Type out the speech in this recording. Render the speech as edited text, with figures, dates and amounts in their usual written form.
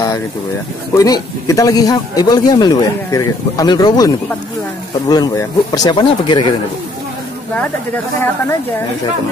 Gitu Bu ya. Bu, ini kita lagi Ibu lagi hamil Bu ya? Kira-kira. Hamil berapa bulan Bu? 4 bulan. 4 bulan Bu ya. Bu, persiapannya apa kira-kira nih Bu? Nggak ada, jaga kesehatan aja. Kesehatan.